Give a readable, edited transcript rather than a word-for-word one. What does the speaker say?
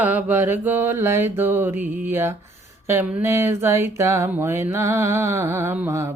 বাবার গলায় দরিয়া, কেমনে যাইতা ময়না মা।